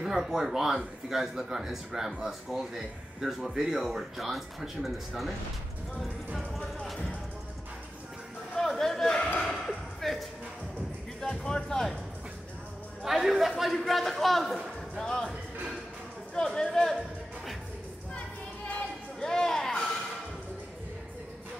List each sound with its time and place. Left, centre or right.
0.0 s speech: centre
8.5 s chatter: centre
9.4 s a sound: centre
11.1 s music: centre
13.0 s a man's voice: centre
16.3 s speech: centre
19.1 s a sound: centre